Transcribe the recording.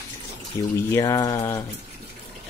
Eu ia.